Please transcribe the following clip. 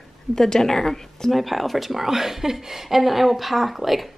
The dinner is my pile for tomorrow. And then I will pack like